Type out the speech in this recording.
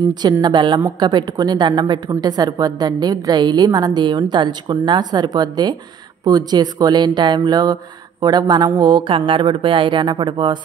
చిన్న బెల్లం ముక్క పెట్టుకుని దండం పెట్టుకుంటే సరిపోద్దండి. డైలీ మనం దేవుని తలుచుకున్నా సరిపోద్ది. పూజ చేసుకోలేని టైంలో కూడా మనం ఓ కంగారు పడిపోయి ఐరాణ పడిపోవాల్సిన.